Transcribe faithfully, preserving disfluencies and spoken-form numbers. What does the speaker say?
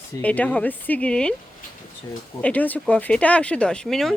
এটা হবে sea green, এটা হচ্ছে কফি। এটা একশো দশ মিনিমাম।